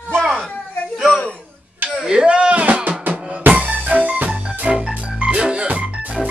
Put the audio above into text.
One, two, three. Yeah! Yeah.